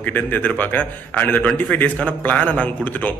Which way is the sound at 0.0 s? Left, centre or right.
Left.